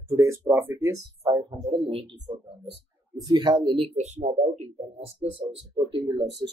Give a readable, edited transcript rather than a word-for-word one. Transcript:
Today's profit is $594. If you have any question or doubt, you can ask us. Our support team will assist.